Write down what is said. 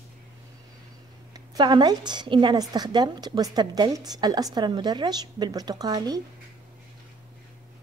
فعملت إن أنا استخدمت واستبدلت الأصفر المدرج بالبرتقالي.